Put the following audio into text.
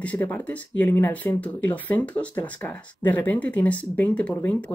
27 partes y elimina el centro y los centros de las caras. De repente tienes 20 por 20.